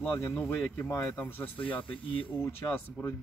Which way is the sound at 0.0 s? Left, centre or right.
Left.